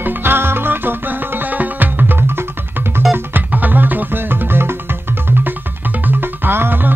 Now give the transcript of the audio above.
Aláṣọ fẹ́lẹ́, aláṣọ fẹ́lẹ́.